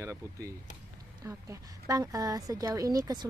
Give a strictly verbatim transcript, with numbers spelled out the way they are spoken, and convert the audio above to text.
Merah Putih. Oke, Bang, eh, sejauh ini kesulitan.